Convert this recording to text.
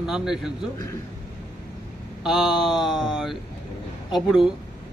Nominations అప్పుడు.